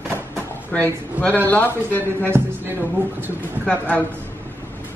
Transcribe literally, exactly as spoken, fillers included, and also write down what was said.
Great. What I love is that it has this little hook to cut out.